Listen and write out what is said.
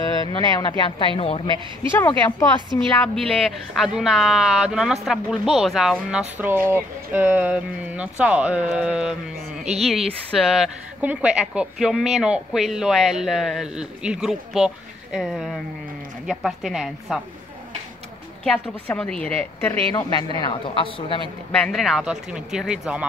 Non è una pianta enorme, diciamo che è un po' assimilabile ad una nostra bulbosa, un nostro non so, iris, comunque ecco, più o meno quello è il gruppo di appartenenza. Che altro possiamo dire? Terreno ben drenato, assolutamente ben drenato, altrimenti il rizoma